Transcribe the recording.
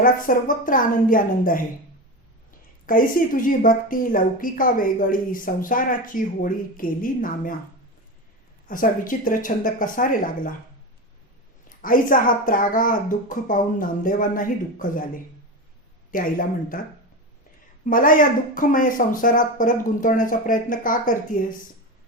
घरात सर्वत्र आनंदी आनंद आहे. कैसी तुझी भक्ती लौकिका वेगळी, संसाराची होळी केली नाम्या, असा विचित्र छंद कसा रे लागला? आईचा हा त्रागा, दुःख पाहून नामदेवांनाही दुःख झाले. ते आईला म्हणतात, मला या दुःखमय संसारात परत गुंतवण्याचा प्रयत्न का करतीयस?